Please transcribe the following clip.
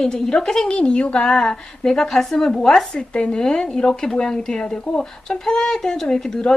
이제 이렇게 생긴 이유가 내가 가슴을 모았을 때는 이렇게 모양이 돼야 되고 좀 편안할 때는 좀 이렇게 늘어.